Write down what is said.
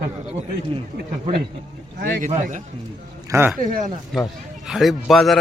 हा, हळी बाजार.